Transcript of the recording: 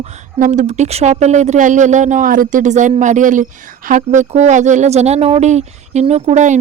ನಮ್ಮದು ಬುಟಿಕ್ ಶಾಪೆಲ್ಲ ಇದ್ದರೆ ಅಲ್ಲಿ ಎಲ್ಲ ನಾವು ಆ ರೀತಿ ಡಿಸೈನ್ ಮಾಡಿ ಅಲ್ಲಿ ಹಾಕಬೇಕು. ಅದೆಲ್ಲ ಜನ ನೋಡಿ ಇನ್ನೂ ಕೂಡ.